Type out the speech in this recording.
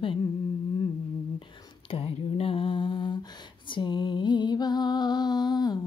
കരുണ ചെയ്യുവാൻ.